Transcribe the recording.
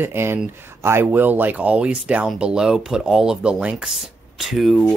And I will, like always, down below put all of the links to